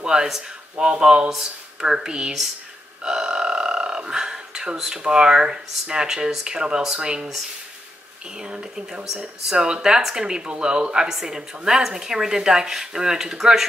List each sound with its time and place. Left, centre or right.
0.0 s speech: centre
8.4 s speech: centre